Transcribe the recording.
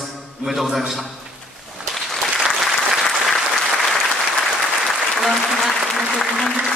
おめでとうございました。